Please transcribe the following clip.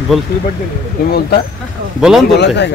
बोल. तुम्ही बोलता? बोला ना. बोलायचं आहे.